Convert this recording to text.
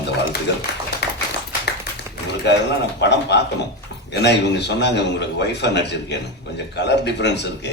வாழ்த்துக்கள். உங்களுக்காகலாம் நான் படம் பார்க்கணும். ஏன்னா இவங்க சொன்னாங்க உங்களுக்கு ஒய்ஃபாக நடிச்சிருக்கேன்னு. கொஞ்சம் கலர் டிஃப்ரென்ஸ் இருக்கு.